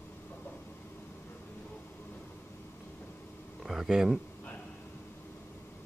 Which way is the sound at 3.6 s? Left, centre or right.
Centre.